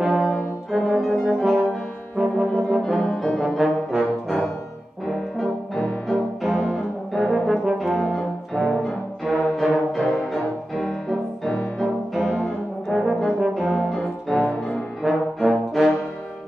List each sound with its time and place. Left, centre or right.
0.0 s brass instrument: centre
0.7 s music: centre
2.1 s brass instrument: centre
2.9 s brass instrument: centre
7.5 s brass instrument: centre
8.8 s music: centre
12.4 s brass instrument: centre